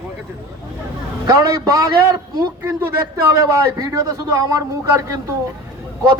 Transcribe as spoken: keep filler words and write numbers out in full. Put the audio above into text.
কারণ এই বাঘের মুখ কিন্তু দেখতে হবে ভাই, ভিডিওতে শুধু আমার মুখ আর কিন্তু কথা।